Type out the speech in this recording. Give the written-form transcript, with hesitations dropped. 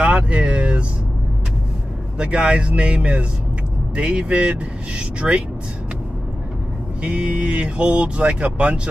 Got is, the guy's name is David Straight. He holds like a bunch